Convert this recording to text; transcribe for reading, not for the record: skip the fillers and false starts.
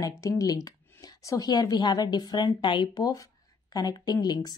Connecting link. So here we have a different type of connecting links.